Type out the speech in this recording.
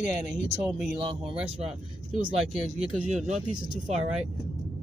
And he told me Longhorn Restaurant. He was like, yeah, because your Northeast is too far, right?